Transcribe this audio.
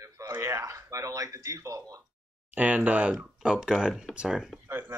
Oh yeah. If I don't like the default one. And oh, go ahead. Sorry.